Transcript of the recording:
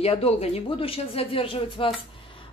Я долго не буду сейчас задерживать вас.